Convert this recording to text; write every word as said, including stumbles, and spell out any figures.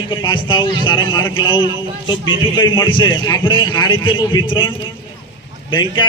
Pass થાવ, સારા mark લાવું તો બીજું કંઈ મળશે. આપણે આ રીતેનું વિતરણ બેંકા.